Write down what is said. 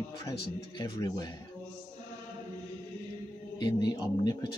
Present everywhere in the omnipotent.